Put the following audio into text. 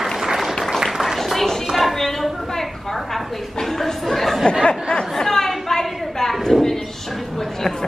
Actually, she got ran over by a car halfway through her semester, so I invited her back to finish what she